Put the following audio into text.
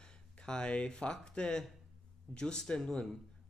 Kaj fakte ĝuste nun.